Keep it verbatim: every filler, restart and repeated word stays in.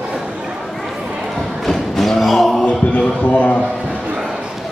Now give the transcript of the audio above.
And whip into the corner.